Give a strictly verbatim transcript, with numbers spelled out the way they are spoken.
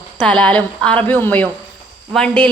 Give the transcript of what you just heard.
തലാലും അറബി ഉമ്മയും വണ്ടിയിൽ.